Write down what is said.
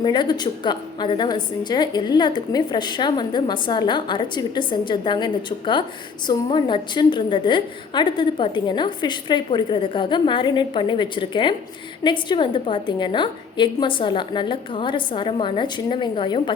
மிளகு சுக்கா அதை தான் வந்து செஞ்சேன். எல்லாத்துக்குமே ஃப்ரெஷ்ஷாக வந்து மசாலா அரைச்சி விட்டு செஞ்சது தாங்க இந்த சுக்கா. சும்மா நச்சுன்னு இருந்தது. அடுத்தது பார்த்திங்கன்னா ஃபிஷ் ஃப்ரை பொரிக்கிறதுக்காக மேரினேட் பண்ணி வச்சுருக்கேன். நெக்ஸ்ட்டு வந்து பார்த்திங்கன்னா எக் மசாலா, நல்ல காரசாரமான சின்ன வெங்காயம்,